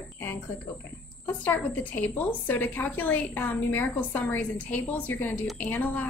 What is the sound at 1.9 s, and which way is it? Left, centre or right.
A woman's voice, left.